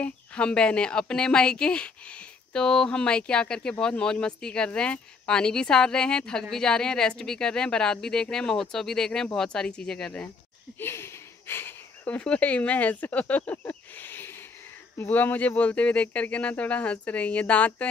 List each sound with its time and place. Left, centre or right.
0.0 s a woman's voice: centre
10.8 s a sound: left
12.2 s speech: centre